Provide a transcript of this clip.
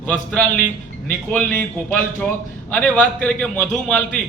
વસ્ત્રાલની, નિકોલની, ગોપાલ ચોક અને વાત કરીએ કે મધુમાલતી.